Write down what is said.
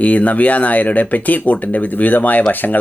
ഈ നവ്യ നായരുടെ പെറ്റിക്കോട്ടിന്റെ വിവിധമായ വശങ്ങൾ.